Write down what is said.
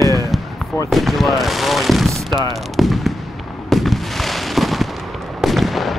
Yeah, 4th of July, rolling in style.